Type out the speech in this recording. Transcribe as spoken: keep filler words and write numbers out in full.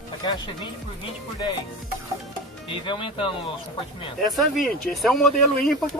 A caixa é vinte por vinte por dez. E vem aumentando os compartimentos. Essa é vinte, esse é um modelo ímpar que